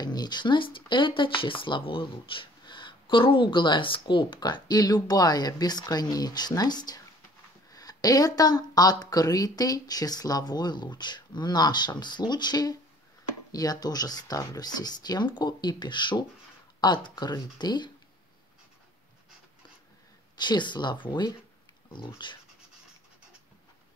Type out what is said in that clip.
Бесконечность – это числовой луч. Круглая скобка и любая бесконечность – это открытый числовой луч. В нашем случае я тоже ставлю системку и пишу открытый числовой луч.